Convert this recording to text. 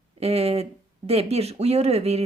De bir uyarı verildi.